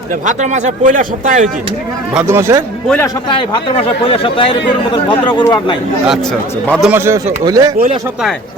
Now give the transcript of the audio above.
ভাদ্র মাসের পয়লা সপ্তাহে হয়েছে। ভাদ্র মাসে? পয়লা সপ্তাহে, ভাদ্র মাসের পয়লা সপ্তাহে গরুর মতো ভদ্র গরু আর নাই। আচ্ছা আচ্ছা, ভাদ্র মাসে হলে পয়লা সপ্তাহে।